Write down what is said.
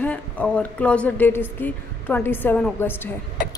है और closure date इसकी 27 अगस्त है।